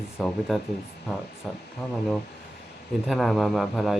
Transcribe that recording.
so. Puttāpi tassa bahavo, indanāmā mahabbalā,